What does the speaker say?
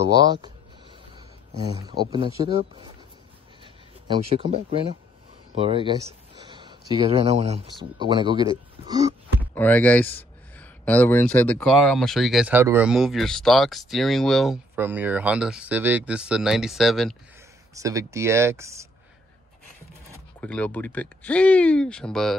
Lock and open that shit up, and we should come back right now. All right, guys, see you guys right now when I go get it. All right, guys, now that we're inside the car, I'm gonna show you guys how to remove your stock steering wheel from your Honda Civic. This is a 97 Civic DX. Quick little booty pic. Sheesh. But